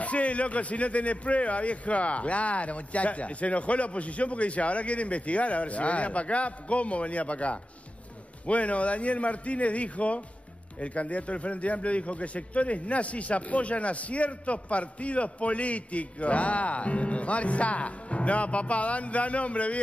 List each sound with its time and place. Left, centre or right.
0.0 s a man's voice: left